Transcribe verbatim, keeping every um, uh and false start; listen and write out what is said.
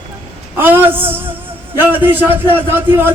आज या देशातल्या जातीवादी.